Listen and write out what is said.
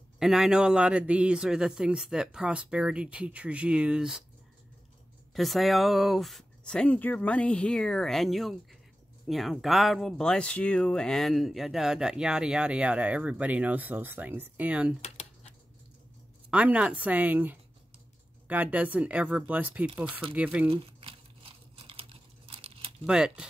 And I know a lot of these are the things that prosperity teachers use to say, oh, send your money here and you'll, you know, God will bless you and yada, yada, yada, yada. Everybody knows those things. And I'm not saying God doesn't ever bless people for giving, but